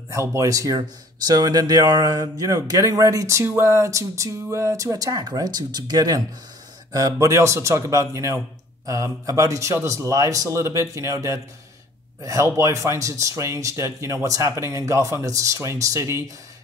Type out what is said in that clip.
Hellboy is here. So, and then they are, you know, getting ready to attack, right? To get in. But they also talk about, you know, about each other's lives a little bit, you know, that Hellboy finds it strange that, you know, what's happening in Gotham, that's a strange city.